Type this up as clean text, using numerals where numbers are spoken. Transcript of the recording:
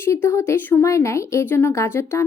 সিদ্ধ হতে সময় নেয়, এই জন্য গাজরটা।